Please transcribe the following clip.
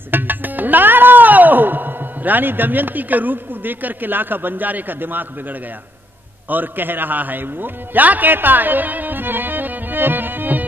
नारो। रानी दमयंती के रूप को देखकर के लाखा बंजारे का दिमाग बिगड़ गया और कह रहा है वो क्या कहता है?